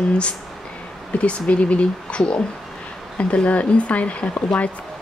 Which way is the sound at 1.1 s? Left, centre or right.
Left.